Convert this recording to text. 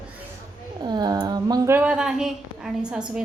मंगळवार आहे आणि सासूबाई.